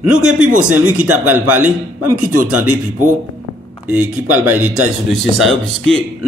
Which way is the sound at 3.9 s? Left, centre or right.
Centre.